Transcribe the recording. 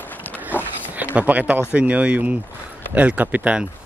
Papakita ko sa inyo yung El Capitan.